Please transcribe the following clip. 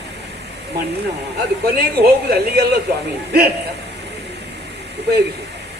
ಮಣ್ಣ. ಅದು ಕೊನೆಗೂ ಹೋಗುದು ಅಲ್ಲಿಗೆಲ್ಲ ಸ್ವಾಮಿ. ಉಪಯೋಗಿಸು.